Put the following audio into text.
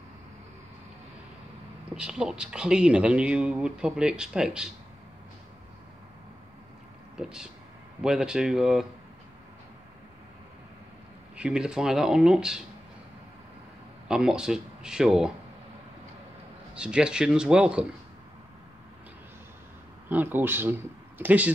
It's a lot cleaner than you would probably expect. But whether to humidify that or not, I'm not so sure. Suggestions welcome. And of course, this is